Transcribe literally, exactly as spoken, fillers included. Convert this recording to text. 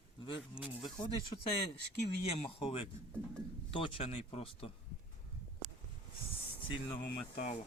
Ви- ну, виходить, що це шків є маховик. Точений просто з цільного металу.